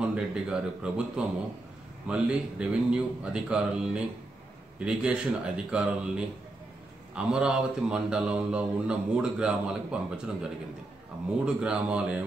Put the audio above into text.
రెడ్డి గారి ప్రభుత్వము మళ్ళీ రెవెన్యూ అధికారుల్ని, ఇరిగేషన్ అధికారుల్ని అమరావతి మండలంలో ఉన్న 3 గ్రామాలకు పంపించడం జరిగింది. ఆ 3 గ్రామాలు.